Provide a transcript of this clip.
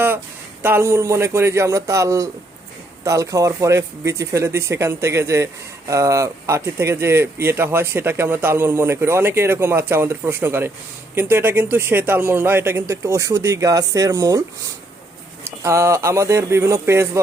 তালমূল মনে করি যে আমরা তাল তাল খাওয়ার পরে বিচি ফেলে দিই, সেখান থেকে যে আটি থেকে যে ইয়েটা হয় সেটাকে আমরা তালমূল মনে করি। অনেকে এরকম আছে আমাদের প্রশ্ন করে, কিন্তু এটা কিন্তু সে তালমূল নয়, এটা কিন্তু একটু ওষুধি গাছের মূল। আমাদের বিভিন্ন পেজ বা